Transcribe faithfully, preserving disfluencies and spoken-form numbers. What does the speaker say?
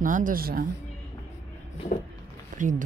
Надо же. Приду.